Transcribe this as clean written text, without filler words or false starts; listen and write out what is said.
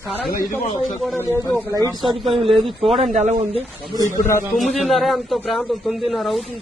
ఇది కూడా ఒకసారి కూడా లేదు, ఒక లైట్ సదుపాయం లేదు. చూడండి ఎలా ఉంది. ఇప్పుడు 9:30 అంత ప్రాంతం, 9:30 అవుతుంది.